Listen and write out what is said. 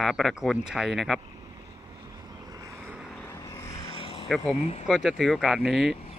ประโคนชัยนะครับ เดี๋ยวผมก็จะถือโอกาสนี้